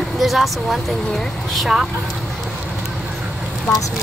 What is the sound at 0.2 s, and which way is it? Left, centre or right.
Speech, centre.